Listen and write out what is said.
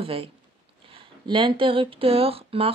L'interrupteur.